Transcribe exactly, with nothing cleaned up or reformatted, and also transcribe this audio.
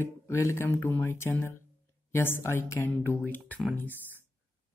Welcome to my channel. Yes, I can do it, Manish.